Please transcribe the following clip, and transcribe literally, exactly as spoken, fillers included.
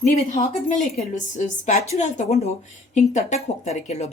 ನೀವು ಇದು ಹಾಕಿದ್ಮೇಲೆ ಕೆಲವು ಸ್ಪ್ಯಾಚುಲಲ್ಲಿ ತೊಗೊಂಡು ಹಿಂಗೆ ತಟ್ಟಕ್ಕೆ ಹೋಗ್ತಾರೆ ಕೆಲವೊಬ್ರು.